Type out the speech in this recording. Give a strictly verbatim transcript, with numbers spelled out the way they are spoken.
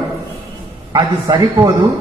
అది సరిపోదు.